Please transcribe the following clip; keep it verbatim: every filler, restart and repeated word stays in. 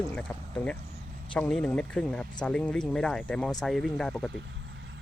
นะครับ ตรงเนี้ย ช่องนี้หนึ่งเมตรครึ่งนะครับซาเล้งวิ่งไม่ได้แต่มอไซค์วิ่งได้ปกติ